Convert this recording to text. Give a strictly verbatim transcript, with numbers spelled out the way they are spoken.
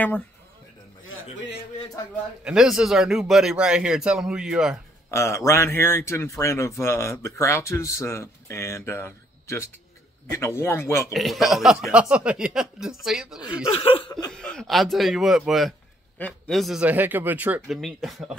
Camera. Yeah, we didn't, we didn't talk about it. And this is our new buddy right here. Tell him who you are. Uh, Ryan Harrington, friend of uh, the Crouches, uh, and uh, just getting a warm welcome with all these guys. Oh, yeah, to say the least. I tell you what, boy, this is a heck of a trip to meet.